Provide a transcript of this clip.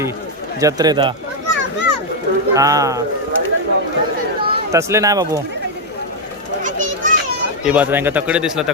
जत्रेता. हा, तसले नाही बाबू. ते बात त्यांका तकडे दिसलं.